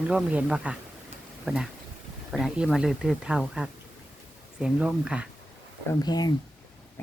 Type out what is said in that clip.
ลมเห็นบ่ค่ะ พุ่นน่ะ พุ่นน่ะ อีมาลือตืดเท่าค่ะ เสียงลมค่ะ ลมแฮง